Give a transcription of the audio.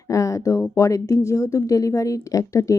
তো পরের দিন যেহেতু ডেলিভারির একটা।